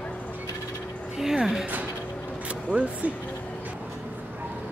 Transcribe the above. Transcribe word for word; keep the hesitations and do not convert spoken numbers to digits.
Yeah, we'll see.